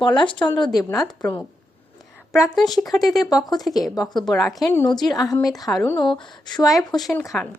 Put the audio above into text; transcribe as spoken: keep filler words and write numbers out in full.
পলাশ চন্দ্র দেবনাথ প্রমুখ। প্রাক্তন শিক্ষার্থীদের পক্ষ থেকে বক্তব্য রাখেন নজির আহমেদ হারুন ও সোয়াইব হোসেন খান।